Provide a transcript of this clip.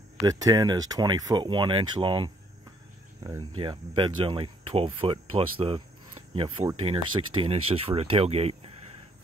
The 10 is 20 foot 1 inch long. And yeah, bed's only 12 foot plus the 14 or 16 inches for the tailgate.